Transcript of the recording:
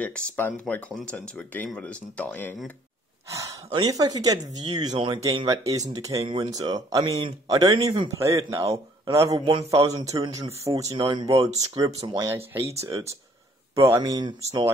Expand my content to a game that isn't dying. Only if I could get views on a game that isn't Decaying Winter. I mean, I don't even play it now, and I have a 1,249 word script on why I hate it. But I mean, it's not like